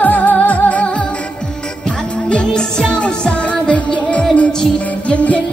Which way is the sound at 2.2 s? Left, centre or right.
Centre.